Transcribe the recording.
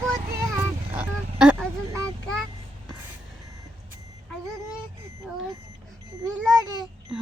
अजून आता अजून मी मिलोडे.